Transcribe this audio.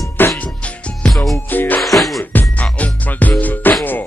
P. So get to it. I open my dresser drawer.